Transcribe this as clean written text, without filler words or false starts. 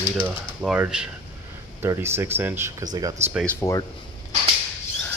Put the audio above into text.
Need a large 36 inch because they got the space for it.